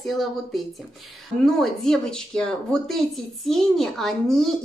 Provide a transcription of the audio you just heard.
Села вот эти. Но, девочки, вот эти тени, они